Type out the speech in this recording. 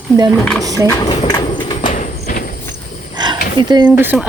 Dami kasi. Ito yung gusto.